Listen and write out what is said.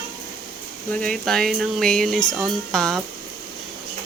Lagay tayo ng mayonnaise on top.